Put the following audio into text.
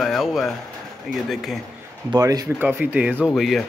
आया हुआ है। ये देखें बारिश भी काफ़ी तेज़ हो गई है।